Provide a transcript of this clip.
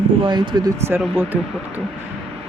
Бувають, ведуться роботи в порту.